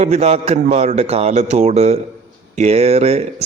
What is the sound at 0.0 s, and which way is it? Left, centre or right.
A man's voice, right.